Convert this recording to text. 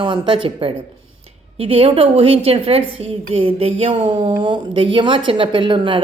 అంతా చెప్పాడు. ఇది ఏమిటో ఊహించండి ఫ్రెండ్స్, ఇది దెయ్యమా చిన్న పిల్ల ఉన్నాడా?